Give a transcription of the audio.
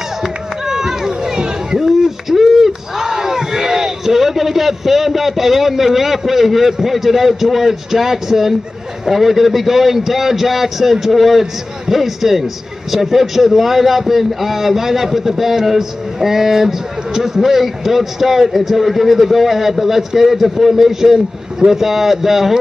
Whose streets? So we're going to get formed up along the walkway here, pointed out towards Jackson, and we're going to be going down Jackson towards Hastings. So folks should line up and line up with the banners and just wait. Don't start until we give you the go-ahead. But let's get into formation with the.